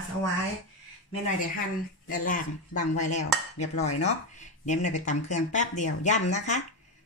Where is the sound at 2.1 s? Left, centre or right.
Left.